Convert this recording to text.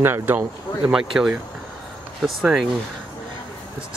No, don't. It might kill you. This thing is